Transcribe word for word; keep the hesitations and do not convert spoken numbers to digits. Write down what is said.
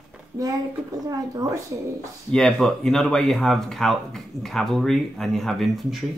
Yeah, the people that ride the horses. Yeah, but you know the way you have cal- cavalry and you have infantry?